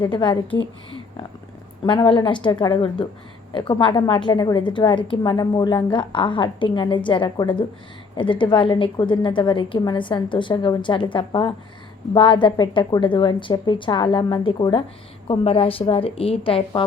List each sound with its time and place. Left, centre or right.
0.0 s a woman's voice: centre
1.8 s a woman's voice: centre